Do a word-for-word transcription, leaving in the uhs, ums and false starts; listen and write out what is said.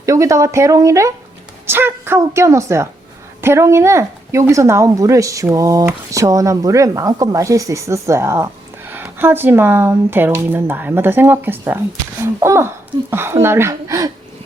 여기다가 대롱이를 착 하고 끼워 넣었어요. 대롱이는 여기서 나온 물을 시원, 시원한 물을 마음껏 마실 수 있었어요. 하지만 대롱이는 날마다 생각했어요. 어머, 나를.